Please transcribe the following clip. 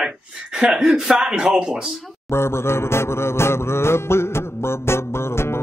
Fat and hopeless.